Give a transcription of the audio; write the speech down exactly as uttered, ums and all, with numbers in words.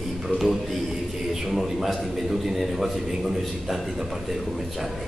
I prodotti che sono rimasti invenduti nei negozi vengono esitati da parte del commerciante.